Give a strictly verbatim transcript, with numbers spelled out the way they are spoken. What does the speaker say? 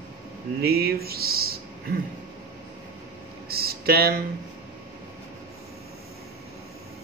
Leaves, stem.